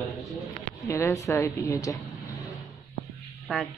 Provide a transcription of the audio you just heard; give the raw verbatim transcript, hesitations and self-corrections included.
हेर यति यो चाहिँ।